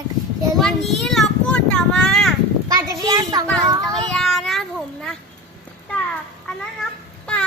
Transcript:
วันนี้เราก็จะมา ปั่นจักรยานสองล้อ ปั่นจักรยานนะผมนะ จากอันนั้นนะป่า